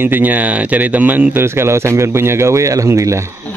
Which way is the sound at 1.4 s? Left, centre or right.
Right.